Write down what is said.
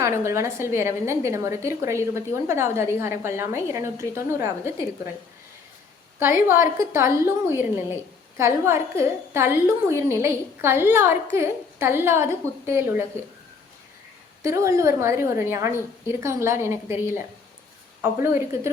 நான் உங்கள் வனசெல்வி அரவிந்தன். தினம் ஒரு திருக்குறள். 29வது அதிகாரம் கல்லாமை, 290வது திருக்குறள். கல்வார்க்கு தள்ளும் உயிர்நிலை, கல்வார்க்கு தள்ளும் உயிர்நிலை, கல்லார்க்கு தள்ளாது புத்தேல் உலகு. திருவள்ளுவர் மாதிரி ஒரு ஞானி இருக்காங்களான்னு எனக்கு தெரியல, அவ்வளோ இருக்குது.